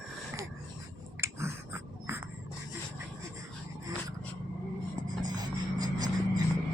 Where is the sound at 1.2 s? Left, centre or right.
Centre.